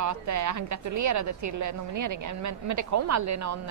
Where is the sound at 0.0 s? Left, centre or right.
Right.